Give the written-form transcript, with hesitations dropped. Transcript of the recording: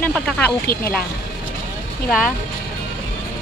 Ng pagkakaukit nila. Di ba?